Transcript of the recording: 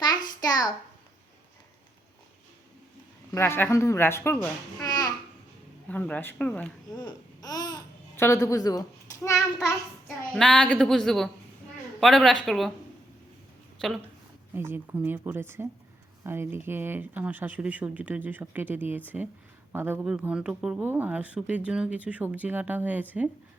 পাঁচটা। ব্রাশ, এখন তুমি ব্রাশ করবা? হ্যাঁ। এখন ব্রাশ করবা? চলো ধুপুস দেবো। না, পাঁচটা। না, আগে ধুপুস দেবো, পরে ব্রাশ করবো। চলো। এই যে ঘুমিয়ে পড়েছে। আর এদিকে আমার শাশুড়ি সবজি টবজি সব কেটে দিয়েছে। বাঁধাকপির ঘন্ট করব, আর স্যুপের জন্য কিছু সবজি কাটা হয়েছে।